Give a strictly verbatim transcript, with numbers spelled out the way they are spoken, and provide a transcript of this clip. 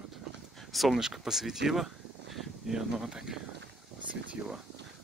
Солнышко посветило, и оно так посветило.